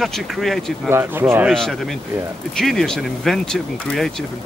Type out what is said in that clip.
Such a creative man. That's right. Roy said. I mean, genius and inventive and creative. And